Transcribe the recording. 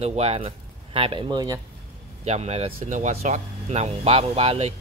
Qua nè, 270 nha. Dòng này là Shindaiwa Short nòng 33 ly.